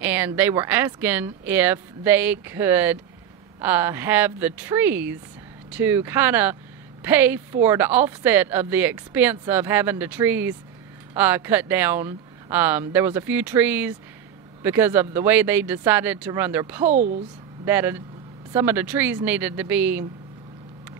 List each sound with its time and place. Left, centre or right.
0.0 s speech: centre
16.9 s a woman's voice: right
17.6 s speech: centre